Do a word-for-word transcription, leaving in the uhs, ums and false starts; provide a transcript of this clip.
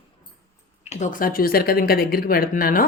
ఇది ఒకసారి చూసారు కదా, ఇంకా దగ్గరికి పెడుతున్నాను.